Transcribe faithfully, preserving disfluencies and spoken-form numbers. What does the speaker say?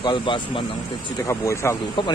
Local bus man ang te chi te kha buai thlak duh khawp a ni.